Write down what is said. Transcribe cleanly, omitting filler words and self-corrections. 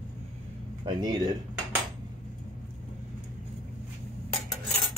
I needed.